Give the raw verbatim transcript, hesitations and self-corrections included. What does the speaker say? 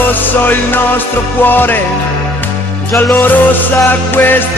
Rosso il nostro cuore, giallo-rossa questa.